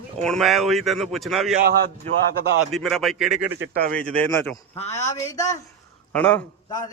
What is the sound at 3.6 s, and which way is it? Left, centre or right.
Speech, right.